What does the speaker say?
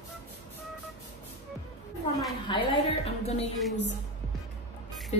For my highlighter, I'm gonna use